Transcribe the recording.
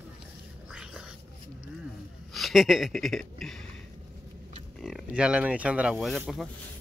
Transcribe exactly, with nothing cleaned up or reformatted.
Ya le andan echando la bolsa, pues, ma.